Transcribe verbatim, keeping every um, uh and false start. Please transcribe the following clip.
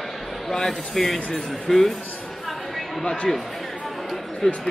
Rides, experiences, and foods. What about you? Food experience.